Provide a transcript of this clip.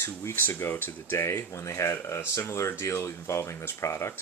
2 weeks ago to the day when they had a similar deal involving this product.